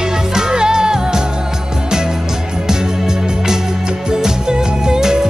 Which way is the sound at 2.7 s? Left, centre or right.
Centre.